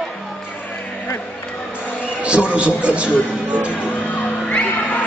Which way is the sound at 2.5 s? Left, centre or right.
Right.